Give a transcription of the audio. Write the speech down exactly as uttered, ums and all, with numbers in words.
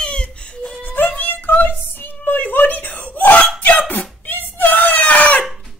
Have you guys seen my hoodie? What the is that?